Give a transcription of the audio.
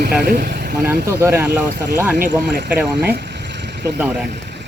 ఉంటాడు. మనం ఎంతో దూరం వెళ్ళవసరంలా, అన్ని బొమ్మలు ఇక్కడే ఉన్నాయి, చూద్దాం రండి.